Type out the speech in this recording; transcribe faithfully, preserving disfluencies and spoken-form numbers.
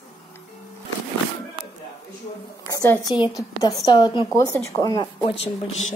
Кстати, я тут достала одну косточку, она очень большая.